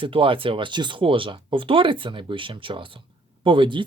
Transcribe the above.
Ситуація у вас чи схожа повториться найближчим часом? Поведіть.